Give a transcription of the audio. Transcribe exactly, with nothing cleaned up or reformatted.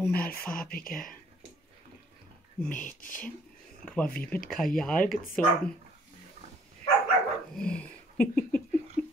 Merlfarbige Mädchen. Guck mal, wie mit Kajal gezogen.